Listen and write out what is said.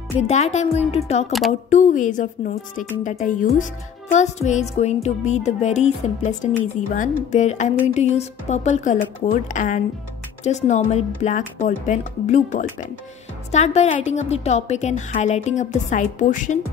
With that, I'm going to talk about two ways of notes taking that I use. First way is going to be the very simplest and easy one, where I'm going to use purple color code and just normal black ballpen, blue ballpen. Start by writing up the topic and highlighting up the side portion.